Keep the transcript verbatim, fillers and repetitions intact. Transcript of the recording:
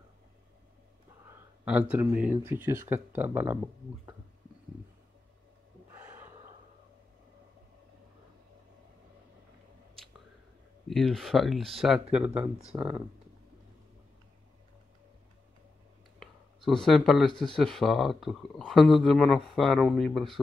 Altrimenti ci scattava la multa. Il, fa- il satiro danzante. Sono sempre le stesse foto. Quando devono fare un libro.